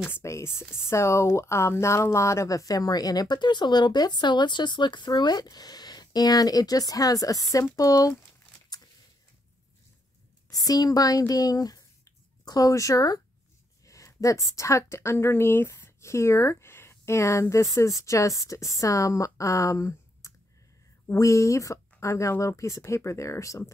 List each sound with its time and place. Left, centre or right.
0.1 s speech: left
10.5 s a woman's voice: left